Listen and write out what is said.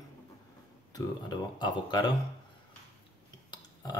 To avocado.